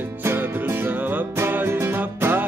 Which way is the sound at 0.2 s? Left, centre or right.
Right.